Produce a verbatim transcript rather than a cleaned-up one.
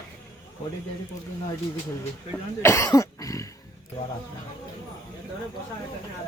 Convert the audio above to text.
ওটা করবে না, এটি খেলবে।